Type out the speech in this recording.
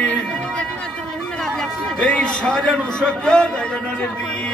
Eý şadan uşakda daýlanar.